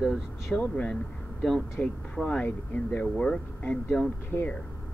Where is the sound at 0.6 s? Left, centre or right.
Centre.